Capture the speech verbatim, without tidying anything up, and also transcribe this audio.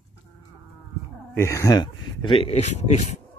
Yeah, if it, if if.